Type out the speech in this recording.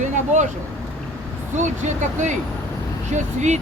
Сина Божого. Суд же такий, що світ.